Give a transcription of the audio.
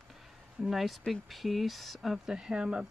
A nice big piece of the hem of